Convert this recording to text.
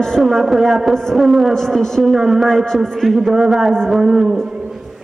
Šuma koja po svu noć tišinom majčinskih dova zvoni.